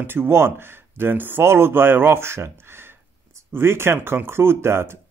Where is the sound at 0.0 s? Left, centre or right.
Right.